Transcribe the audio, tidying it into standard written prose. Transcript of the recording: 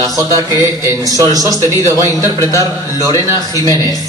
Jota que en sol sostenido va a interpretar Lorena Jiménez.